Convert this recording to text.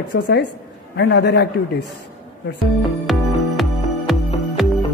Exercise and other activities. That's.